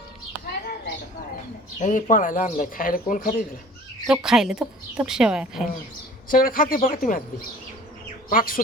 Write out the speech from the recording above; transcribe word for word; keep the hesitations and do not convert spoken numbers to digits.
हे पाळायला आणलाय, खायला कोण खाते त्याला? तो खायला तो तो शेवाया खायला. हं. सगळं खाते बघा तुम्ही आधी पाक.